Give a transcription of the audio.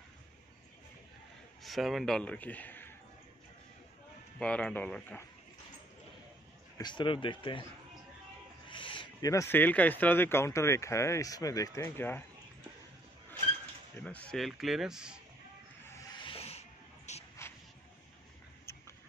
$7 की, $12 का। इस तरफ देखते हैं, ये ना सेल का इस तरह से काउंटर एक है, इसमें देखते हैं क्या है। ये ना सेल क्लियरेंस।